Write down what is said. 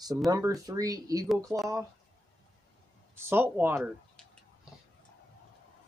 Some number 3 Eagle Claw saltwater.